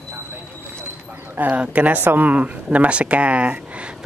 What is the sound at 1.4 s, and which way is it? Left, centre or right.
Speech, right.